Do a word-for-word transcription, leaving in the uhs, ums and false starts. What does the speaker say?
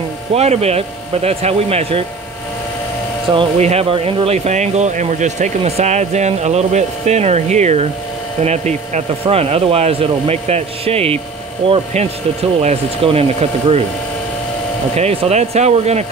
Quite a bit, but that's how we measure it. So we have our end relief angle, and we're just taking the sides in a little bit thinner here than at the at the front. Otherwise, it'll make that shape or pinch the tool as it's going in to cut the groove. Okay, so that's how we're gonna